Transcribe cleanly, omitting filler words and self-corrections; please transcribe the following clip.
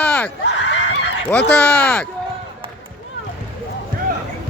Отак!